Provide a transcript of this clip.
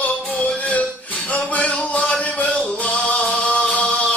будет, была не была.